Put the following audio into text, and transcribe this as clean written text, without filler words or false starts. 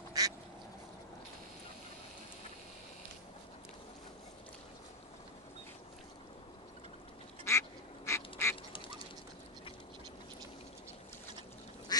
(no speech)